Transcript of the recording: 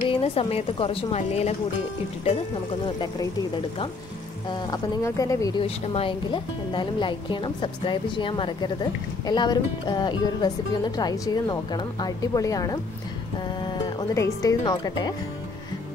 ചെയ്യുന്ന സമയത്ത് കുറച്ച് മല്ലിയില കൂടി ഇട്ടിട്ട് നമുക്കൊന്ന് ഡെക്കറേറ്റ് ചെയ്തെടുക്കാം. അപ്പോൾ നിങ്ങൾക്ക് എന്റെ വീഡിയോ ഇഷ്ടമായെങ്കിൽ എന്തായാലും ലൈക്ക് ചെയ്യണം, സബ്സ്ക്രൈബ് ചെയ്യാൻ മറക്കരുത്. എല്ലാവരും ഈ ഒരു റെസിപ്പി ഒന്ന് ട്രൈ ചെയ്ത് നോക്കണം, അടിപൊളിയാണ്. ഒന്ന് ടേസ്റ്റ് ചെയ്ത് നോക്കട്ടെ.